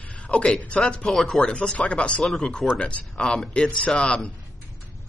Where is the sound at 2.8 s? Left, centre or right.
Centre.